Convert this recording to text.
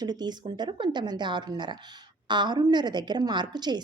తీసుకుంటారు, కొంతమంది 6.5. 6.5 దగ్గర మార్కు.